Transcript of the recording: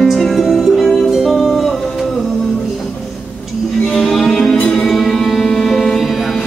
To the foggy dew.